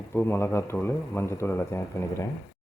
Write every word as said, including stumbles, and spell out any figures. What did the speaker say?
உப்பு, மிளகாத்தூள், மஞ்சத்தூள் எல்லாத்தையும் ஆட் பண்ணிக்கிறேன்.